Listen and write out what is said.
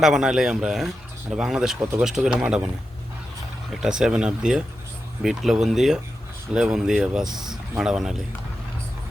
মাডা বানাইলে আমরা, হ্যাঁ? আর বাংলাদেশ কত কষ্ট করে মাডা বানায়। একটা 7 আপ দিয়ে, বিট লবণ দিয়ে, লেবন দিয়ে বাস মাডা বানাইলে।